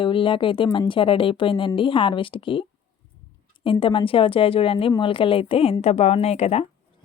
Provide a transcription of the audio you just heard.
ఉల్లాకైతే మంచిగా రెడీ అయిపోయిందండి హార్వెస్ట్కి. ఎంత మంచిగా వచ్చాయో చూడండి, మూలకలు అయితే ఎంత బాగున్నాయి కదా.